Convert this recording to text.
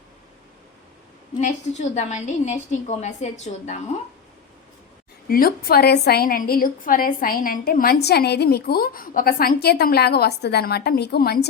Next చూద్దామండి. Next ఇంకో message చూద్దాము. Look for a sign అండి. Look for a sign అంటే మంచి అనేది మీకు ఒక సంకేతం లాగా వస్తుంది అనమాట. మీకు మంచి.